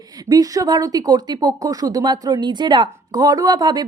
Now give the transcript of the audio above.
বিশ্বভারতী কর্তৃপক্ষ শুধুমাত্র নিজেরা ঘরোয়াভাবে।